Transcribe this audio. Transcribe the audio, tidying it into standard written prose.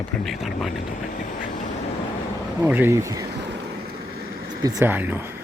Про них нормально думати не може. Може, їх спеціально.